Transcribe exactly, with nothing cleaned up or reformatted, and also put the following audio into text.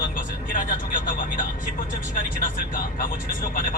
것은 피라냐 쪽이었다고 합니다. 십 분쯤 시간이 지났을까 가무치는 수족관에.